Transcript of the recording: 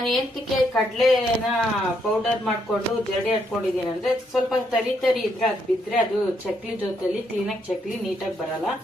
ನಾನು ಏಂತಕ್ಕೆ ಕಡಲೆನ ಪೌಡರ್ ಮಾಡ್ಕೊಂಡು ಜರಡಿ ಹಾಕೊಂಡಿದ್ದೀನಿ ಅಂದ್ರೆ, ಸ್ವಲ್ಪ ತರಿ ತರಿ ಇದ್ರೆ ಅದು ಬಿದ್ರೆ ಅದು ಚಕ್ಲಿ ಜೊತೆಲಿ ಕ್ಲೀನಾಗಿ ಚಕ್ಲಿ ನೀಟಾಗಿ ಬರಲ್ಲ.